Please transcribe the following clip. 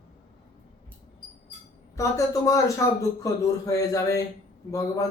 তাতে তোমার সব দুঃখ দূর হয়ে যাবে। ভগবান।